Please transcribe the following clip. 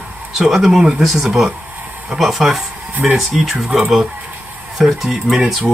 So at the moment this is about 5 minutes each. We've got about 30 minutes.